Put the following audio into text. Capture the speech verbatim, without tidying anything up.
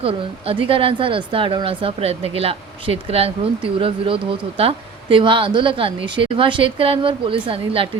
करून अधिकाऱ्यांचा रस्ता अडवण्याचा प्रयत्न केला. शेतकऱ्यांकडून तीव्र विरोध होत होता, तेव्हा आंदोलकांनी तेव्हा शेतकऱ्यांवर पोलिसांनी लाठी.